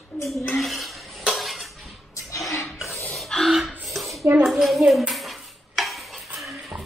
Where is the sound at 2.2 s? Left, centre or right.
Left.